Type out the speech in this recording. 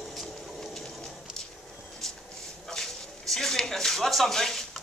Excuse me, you left something.